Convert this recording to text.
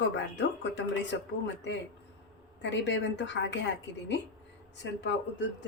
ಹೋಗಬಾರ್ದು. ಕೊತ್ತಂಬರಿ ಸೊಪ್ಪು ಮತ್ತು ಕರಿಬೇವಂತೂ ಹಾಗೆ ಹಾಕಿದ್ದೀನಿ. ಸ್ವಲ್ಪ ಉದ್ದುದ್ದ.